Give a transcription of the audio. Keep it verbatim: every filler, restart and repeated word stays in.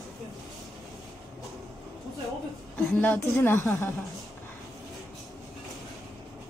ལ ཐུ ན.